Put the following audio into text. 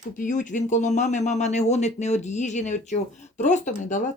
П'ють, він коло мами, мама не гонить ні від їжі, ні від чого. Просто не дала.